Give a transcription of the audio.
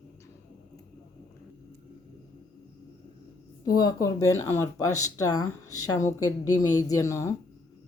দোয়া করবেন আমার 5টা শামুকের ডিমেই যেন।